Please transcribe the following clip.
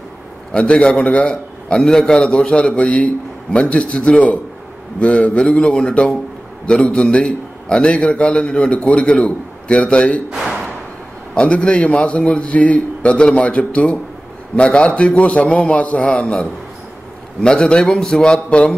అంతేకాకుండా అన్ని రకాల దోషాలు పోయి మంచి స్థితిలో వెలుగులో ఉండటం జరుగుతుంది. అనేక రకాలైనటువంటి కోరికలు తీరతాయి. అందుకనే ఈ మాసం గురించి పెద్దలు మాకు చెప్తూ నా కార్తీకో సమో మాస అన్నారు. నచ దైవం శివాత్పరం.